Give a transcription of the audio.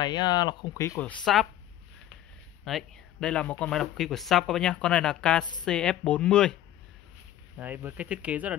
Máy lọc không khí của Sharp. Đấy, đây là một con máy lọc không khí của Sharp các bác nhá. Con này là KCF40. Đấy, với cái thiết kế rất là